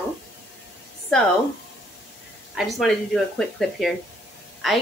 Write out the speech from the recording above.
So I just wanted to do a quick clip here. I